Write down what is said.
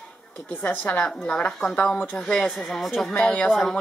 Que quizás ya la habrás contado muchas veces en muchos medios, en